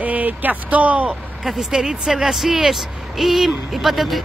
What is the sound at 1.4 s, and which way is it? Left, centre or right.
Speech, centre.